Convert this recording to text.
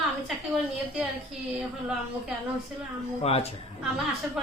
আমি চাকরি করে নিয়তে আর কি হলো আম্মুকে আনা হয়েছিল। আম্মু ও আচ্ছা। আমার আসার পর।